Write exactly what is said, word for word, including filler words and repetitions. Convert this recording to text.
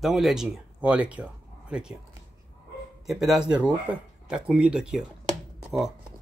Dá uma olhadinha. Olha aqui, ó. Olha aqui, ó. Tem pedaço de roupa, tá comido aqui, ó. Ó.